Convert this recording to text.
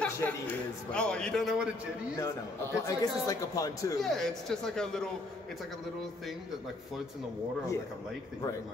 Jetty is. Oh, you don't know what a jetty is? No. I guess it's like a pontoon. Yeah, it's just like a little. It's like a little thing that like floats in the water on like a lake that you can.